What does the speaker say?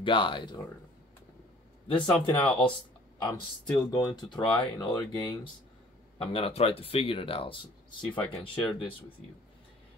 Guide. Or this is something I'm still going to try in other games. I'm gonna try to figure it out, so see if I can share this with you.